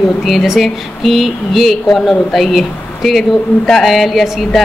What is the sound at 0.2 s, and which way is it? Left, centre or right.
A woman's voice, centre.